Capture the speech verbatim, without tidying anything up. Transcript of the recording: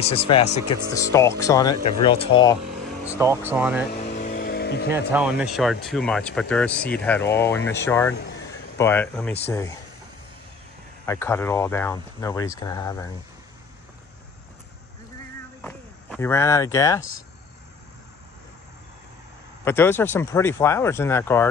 As fast it gets the stalks on it, the real tall stalks on it. You can't tell in this yard too much, but there is seed head all in this yard. But let me see. I cut it all down. Nobody's gonna have any. I ran out of gas. You ran out of gas? But those are some pretty flowers in that garden.